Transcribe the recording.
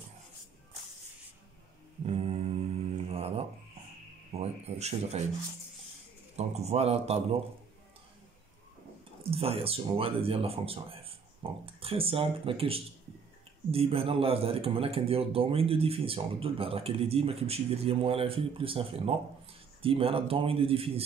Voilà, oui, هادشي اللي قايل. Donc voilà tableau de variation هو هذا ديال la fonction f. Donc très simple، ما كاينش. ديما هنا الله يرضي عليكم، هنا كنديرو ال domaine de définition. ردوا البال، راه كاين اللي ديما كيمشي يدير ليا moins l'infini plus l'infini. Non، ديما هنا ال domaine de définition.